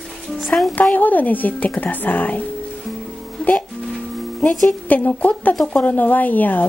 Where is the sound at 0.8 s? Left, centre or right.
Left.